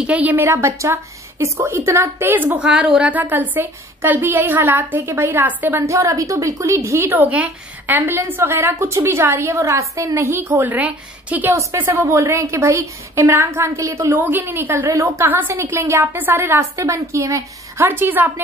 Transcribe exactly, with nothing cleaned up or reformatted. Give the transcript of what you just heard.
है, ये मेरा बच्चा, इसको इतना तेज बुखार हो रहा था कल से, कल भी यही हालात थे कि भाई रास्ते बंद थे और अभी तो बिल्कुल ही ढीठ हो गए हैं, एम्बुलेंस वगैरह कुछ भी जा रही है वो रास्ते नहीं खोल रहे हैं, ठीक है। उस पे से वो बोल रहे हैं कि भाई इमरान खान के लिए तो लोग ही नहीं निकल रहे, लोग कहां से निकलेंगे, आपने सारे रास्ते बंद किए हुए हैं, हर चीज आपने।